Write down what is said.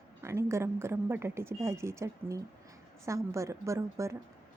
आणि गरम गरम बटाट्याची भाजी, चटणी, सांबर बरोबर.